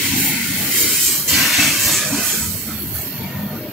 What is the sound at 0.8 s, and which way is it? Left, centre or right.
Hiss, centre.